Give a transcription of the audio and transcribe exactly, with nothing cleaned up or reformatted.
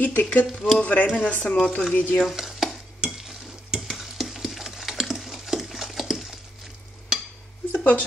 И текат по време на самото видео. Започвам.